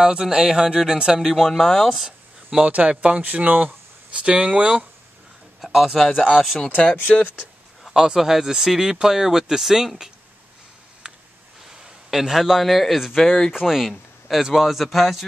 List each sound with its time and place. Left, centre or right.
0.0 s speech: centre
1.2 s a man's voice: centre
2.6 s speech: right
5.6 s a man's voice: centre
7.0 s speech: left
7.9 s speech: centre
11.8 s a man's voice: centre
13.5 s a man's voice: centre